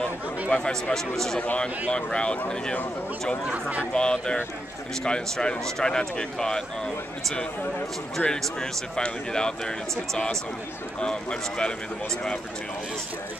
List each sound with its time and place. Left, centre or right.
0.5 s speech: left
0.9 s speech: centre
1.9 s speech: left
3.5 s speech: right
3.9 s speech: centre
8.3 s speech: centre